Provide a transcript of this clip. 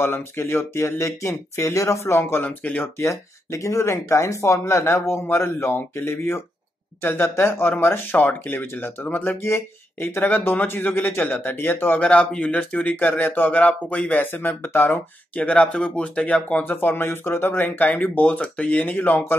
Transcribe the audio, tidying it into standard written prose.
Columns के लिए होती है, लेकिन failure of long columns के लिए होती है। लेकिन जो रैंकाइन्स फॉर्मूला है ना वो हमारा लॉन्ग के लिए भी चल जाता है और हमारा शॉर्ट के लिए भी चल जाता है। तो मतलब कि ये एक तरह का दोनों चीजों के लिए चल जाता है, ठीक है। तो अगर आप यूलर्स थ्योरी कर रहे हैं तो अगर आपको कोई, वैसे मैं बता रहा हूँ कि अगर आपसे कोई पूछता है कि आप कौन सा फॉर्मूला यूज करो तो आप रैंकाइन भी बोल सकते हो, ये नहीं कि लॉन्ग।